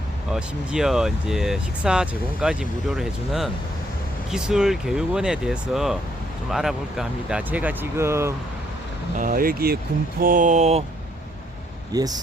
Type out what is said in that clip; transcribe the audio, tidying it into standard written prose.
심지어 이제 식사 제공까지 무료로 해주는 기술교육원에 대해서 좀 알아볼까 합니다. 제가 지금 여기 군포.